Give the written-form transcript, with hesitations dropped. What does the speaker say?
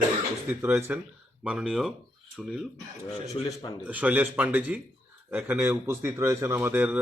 উপস্থিত রয়েছেন মাননীয় শৈলেশ পান্ডেজি। এখানে উপস্থিত রয়েছেন আমাদের।